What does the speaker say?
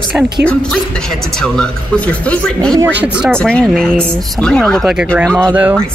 It's kind of cute. Complete the head-to-toe look with your favorite. Maybe I should start wearing these. I don't want to look like a grandma though.